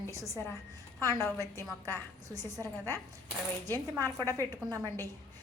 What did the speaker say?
చూసారా పాండవబత్తి మొక్క చూసేసారు కదా. మరి వైజయంతి మాల కూడా పెట్టుకున్నామండి.